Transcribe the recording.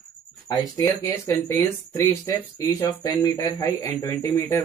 A staircase contains 3 steps, each of 10 meter high and 20 meter.